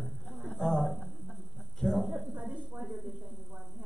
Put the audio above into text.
Carol? I just wondered if anyone